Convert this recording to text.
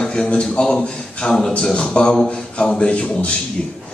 Met u allen gaan we het gebouw een beetje ontsieren.